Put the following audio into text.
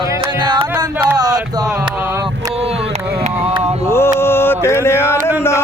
तेने आनंदाचा पूर आला. हो, तेने आनंदा.